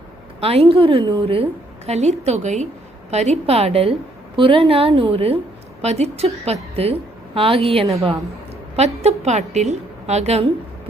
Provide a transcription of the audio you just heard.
ஐங்குறுநூறு, கலித்தொகை, பரிபாடல், புறநானூறு, பதிற்றுப்பத்து ஆகியனவாம். பத்துப்பாட்டில் அகம்,